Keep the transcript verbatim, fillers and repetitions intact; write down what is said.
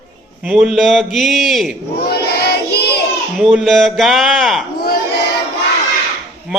मुलगी, मुलगा.